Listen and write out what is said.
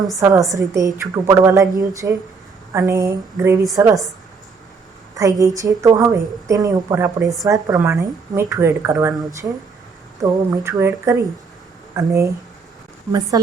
સરસ રીતે છૂટું પડવા લાગ્યું છે અને ગ્રેવી સરસ થઈ ગઈ છે. તો હવે તેની ઉપર આપણે સ્વાદ પ્રમાણે મીઠું એડ કરવાનું છે. તો મીઠું એડ કરી અને મસાલા.